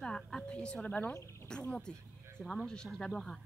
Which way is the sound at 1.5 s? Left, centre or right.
Centre.